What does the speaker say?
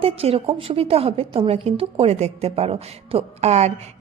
যেরকম সুবিধা হবে তোমরা কিন্তু করে দেখতে পারো। তো আর।